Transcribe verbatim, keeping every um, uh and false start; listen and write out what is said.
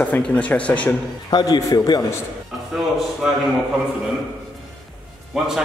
I think, in the chest session. How do you feel? Be honest. I feel slightly more confident. Once I